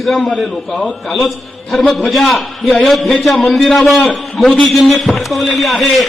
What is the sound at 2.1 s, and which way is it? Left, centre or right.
A man's voice, centre.